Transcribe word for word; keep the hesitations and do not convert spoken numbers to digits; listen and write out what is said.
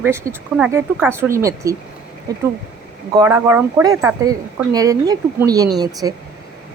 বেশ কিছুক্ষণ আগে একটু কাসুরি মেথি একটু গড়া গরম করে তাতে নেড়ে নিয়ে একটু গুঁড়িয়ে নিয়েছে।